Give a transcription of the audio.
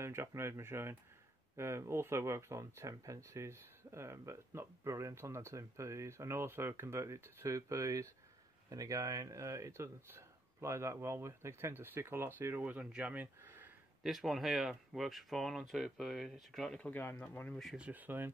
Japanese machine. Also works on 10 pences, but not brilliant on the 10p's, and also converted it to 2p's. And again, it doesn't play that well. They tend to stick a lot, so you're always on jamming. This one here works fine on 2p's. It's a great little game, that one, which you've just seen.